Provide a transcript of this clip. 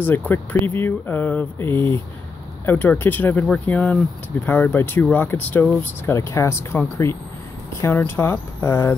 This is a quick preview of a outdoor kitchen I've been working on to be powered by two rocket stoves. It's got a cast concrete countertop.